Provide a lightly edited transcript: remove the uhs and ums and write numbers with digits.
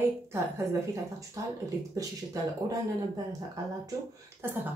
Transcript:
ከዚህ በፊት አይታችሁታል እንዴት ብልሽሽት ያለ ቆዳ እንደነበረ ታውቃላችሁ። ተስተካክሏል።